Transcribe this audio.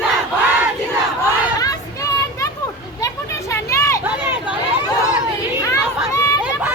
আজকের ডেপুটেশনে।